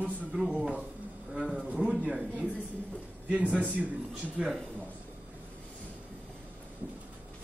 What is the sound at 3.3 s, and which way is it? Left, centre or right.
Speech, right.